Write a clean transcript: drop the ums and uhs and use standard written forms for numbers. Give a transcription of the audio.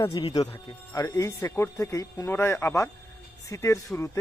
জীবিত থাকে। আর এই শেকড় থেকেই পুনরায় আবার শীতের শুরুতে।